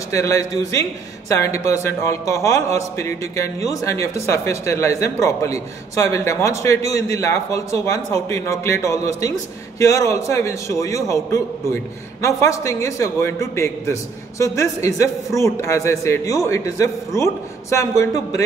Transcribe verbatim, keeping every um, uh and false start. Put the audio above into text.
Sterilized using seventy percent alcohol or spirit you can use, and you have to surface sterilize them properly. So I will demonstrate you in the lab also once how to inoculate all those things. Here also I will show you how to do it. Now first thing is you are going to take this. So this is a fruit, as I said you, it is a fruit. So I am going to break